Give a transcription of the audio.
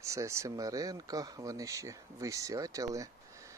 Це Симиренка, вони ще висять, але.